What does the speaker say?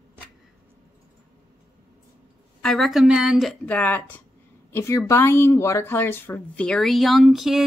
I recommend that if you're buying watercolors for very young kids,